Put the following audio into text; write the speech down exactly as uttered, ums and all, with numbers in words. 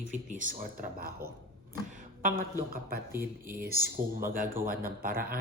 Activities or trabaho. Pangatlo, kapatid, is kung magagawa ng paraan.